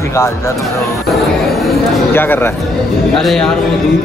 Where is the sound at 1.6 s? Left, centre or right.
Centre.